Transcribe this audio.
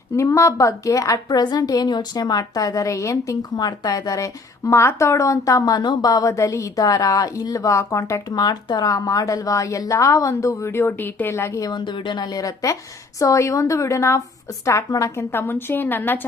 ನಿಮ್ಮ ಬಗ್ಗೆ at present ಏನ್ ಯೋಚನೆ ಮಾಡ್ತಾ ಇದ್ದಾರೆ, ಏನ್ ಥಿಂಕ್ ಮಾಡ್ತಾ ಇದ್ದಾರೆ, ಮಾತಾಡುವಂತ ಮನೋಭಾವದಲ್ಲಿ ಇದ್ದಾರಾ ಇಲ್ವಾ, ಕಾಂಟ್ಯಾಕ್ಟ್ ಮಾಡ್ತಾರಾ ಮಾಡಲ್ವಾ, ಎಲ್ಲಾ ಒಂದು ವಿಡಿಯೋ ಡೀಟೇಲ್ ಆಗಿ ಈ ಒಂದು ವಿಡಿಯೋನಲ್ಲಿ ಇರುತ್ತೆ. ಸೊ ಈ ಒಂದು ವಿಡಿಯೋನ ಸ್ಟಾರ್ಟ್ ಮಾಡೋಕ್ಕಿಂತ ಮುಂಚೆ ನನ್ನ